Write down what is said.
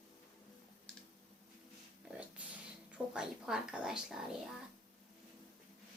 Evet. Çok ayıp arkadaşlar ya.